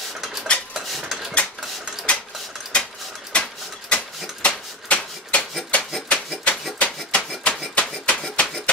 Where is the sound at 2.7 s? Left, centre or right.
Left.